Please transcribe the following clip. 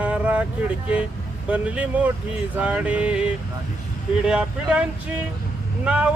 खिडके बनली मोठी झाडे, पिढ्या पिढ्यांची नाव.